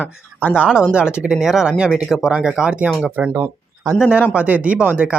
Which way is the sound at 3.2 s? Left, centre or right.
Right.